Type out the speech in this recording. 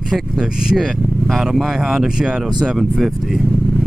Kick the shit out of my Honda Shadow 750.